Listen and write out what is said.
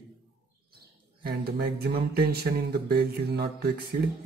And the maximum tension in the belt is not to exceed